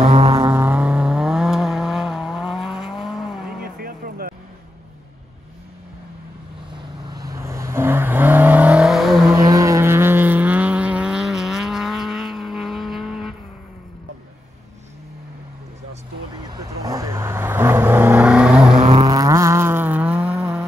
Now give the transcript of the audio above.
Det är inget fel på de där. Jag står lite trångt till.